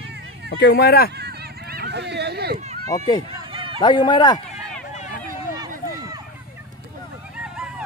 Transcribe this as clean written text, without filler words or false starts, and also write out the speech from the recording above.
Oke, Umairah. Oke. Lagi Umairah.